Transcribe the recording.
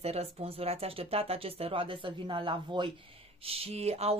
Răspunsuri, ați așteptat aceste roade să vină la voi și au